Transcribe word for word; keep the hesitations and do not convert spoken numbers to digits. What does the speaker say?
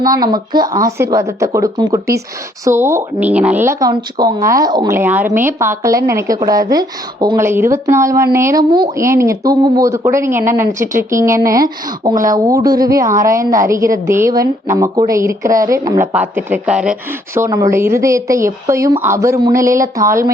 தான் நமக்கு ஆசீர்வாதத்தை கொடுக்கும் குட்டீஸ். ஸோ நீங்கள் நல்லா கவனிச்சுக்கோங்க, உங்களை யாருமே பார்க்கலன்னு நினைக்கக்கூடாது. உங்களை இருபத்தி நாலு மணி நேரமும், ஏன் நீங்கள் தூங்கும்போது கூட நீங்கள் என்ன நினச்சிட்டு இருக்கீங்கன்னு உங்களை ஊடுருவி ஆராய்ந்து அறிகிற தேவன் நம்ம கூட இருக்கிறாரு, நம்மளை பார்த்துட்டு இருக்காரு. ஸோ நம்மளோட இருதயத்தை எப்பயும் அவர் முன்னிலையில் தாழ்மை.